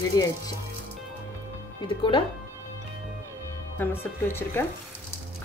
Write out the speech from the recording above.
Ready ஆயிடுச்சு. இது கூட நம்ம சுட்டு வச்சுருக்க.